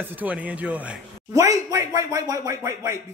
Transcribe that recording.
That's a 20, enjoy. Wait, wait, wait, wait, wait, wait, wait, wait.